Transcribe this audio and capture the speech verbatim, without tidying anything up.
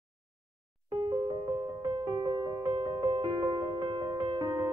(no speech)